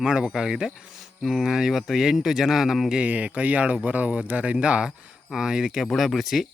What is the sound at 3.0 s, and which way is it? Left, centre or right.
Speech, right.